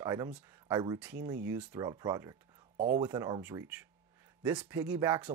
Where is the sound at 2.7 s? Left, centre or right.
Right.